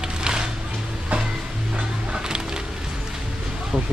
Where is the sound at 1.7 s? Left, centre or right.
Right.